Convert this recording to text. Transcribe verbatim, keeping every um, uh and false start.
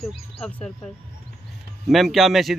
के अवसर पर। मैम, क्या मैसेज?